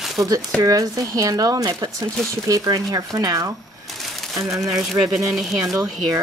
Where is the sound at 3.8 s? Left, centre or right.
Centre.